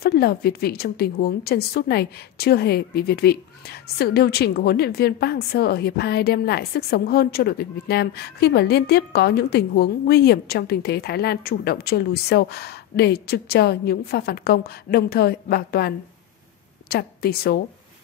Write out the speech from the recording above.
Phớt lờ việt vị trong tình huống chân sút này chưa hề bị việt vị. Sự điều chỉnh của huấn luyện viên Park Hang-seo ở hiệp 2 đem lại sức sống hơn cho đội tuyển Việt Nam khi mà liên tiếp có những tình huống nguy hiểm trong tình thế Thái Lan chủ động chơi lùi sâu để trực chờ những pha phản công, đồng thời bảo toàn chặt tỷ số.